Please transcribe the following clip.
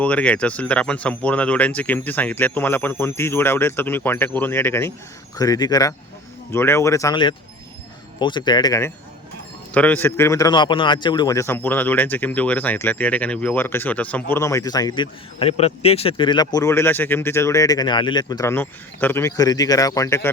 वगैरे घ्यायचं असेल तर आपण संपूर्ण जोड्यांची किमती सांगितल्या आहेत. तुम्हाला पण कोणतीही जोड आवडेल तर तुम्ही कॉन्टॅक्ट करून या ठिकाणी खरेदी करा. जोड्या वगैरे चांगले आहेत, पाहू शकता या ठिकाणी. तर शेतकरी मित्रांनो, आपण आजच्या व्हिडिओमध्ये संपूर्ण जोड्यांच्या किमती वगैरे सांगितल्या. या ठिकाणी व्यवहार कसे होतात संपूर्ण माहिती सांगितली आणि प्रत्येक शेतकरीला पुरवडेल अशा किमतीच्या जोड्या या ठिकाणी आलेल्या आहेत मित्रांनो. तर तुम्ही खरेदी करा, कॉन्टॅक्ट करा.